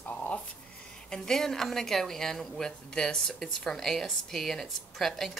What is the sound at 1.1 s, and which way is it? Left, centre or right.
Speech, centre.